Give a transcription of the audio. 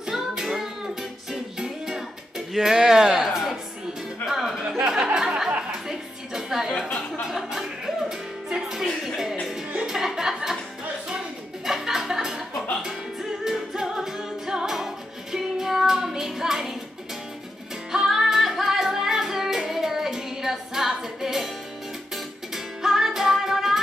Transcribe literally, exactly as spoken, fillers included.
Yeah. セクシー。セクシー女性よ。セクシー。ずっとずっと君みたいに破壊の熱イライラさせて。